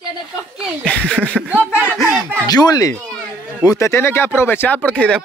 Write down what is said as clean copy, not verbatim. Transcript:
Tiene cosquillas. No, espera. Yuli, usted tiene que aprovechar porque después.